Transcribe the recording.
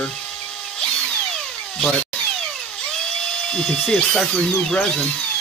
But you can see it starts to remove resin.